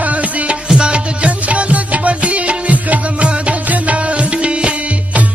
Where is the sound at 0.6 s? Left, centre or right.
Right.